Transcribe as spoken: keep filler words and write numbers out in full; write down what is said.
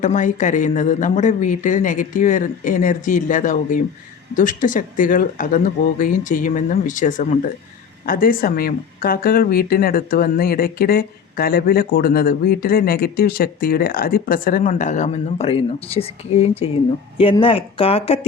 കൂട്ടമായി കരയുന്നത് നമ്മുടെ വീട്ടിലെ നെഗറ്റീവ് എനർജി ഇല്ലാതാവുകയും ദുഷ്ടശക്തികൾ അകന്നു പോവുകയും ചെയ്യുമെന്നും വിശ്വാസമുണ്ട്. അതേസമയം കാക്കകൾ വീട്ടിനടുത്ത് വന്ന് ഇടയ്ക്കിടെ കലപില കൂടുന്നത് വീട്ടിലെ നെഗറ്റീവ് ശക്തിയുടെ അതിപ്രസരം കൊണ്ടാകാമെന്നും പറയുന്നു, വിശ്വസിക്കുകയും ചെയ്യുന്നു. എന്നാൽ കാക്ക.